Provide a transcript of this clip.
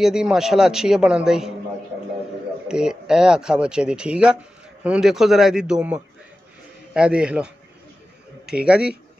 ایہدی ماشاءاللہ اچھی اے بنن ڈئی۔ تے ایہہ اکھ آ بچے دی، ٹھیک آ۔ ہن دیکھو ذرا ایہدی دم، ایہہ دیکھ لو، ٹھیک آ جی۔